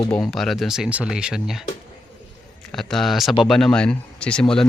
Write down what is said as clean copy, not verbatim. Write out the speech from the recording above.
Bubong para dun sa insulation niya. At sa baba naman, sisimulan.